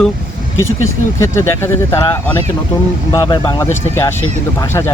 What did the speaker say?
কিছু কিছু ক্ষেত্রে দেখা যায় যে তারা অনেকে নতুনভাবে বাংলাদেশ থেকে আসে কিন্তু ভাষা জানে।